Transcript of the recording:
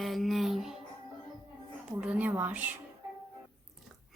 Ne? Burada ne var?